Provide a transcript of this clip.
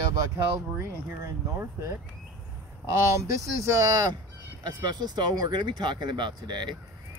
Of Calvary here in Norfolk. This is a special stone we're going to be talking about today.